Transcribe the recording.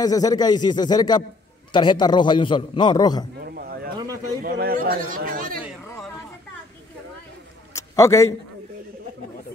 Se acerca y si se acerca, tarjeta roja de un solo. No, roja. Ok.